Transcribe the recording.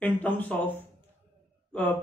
in terms of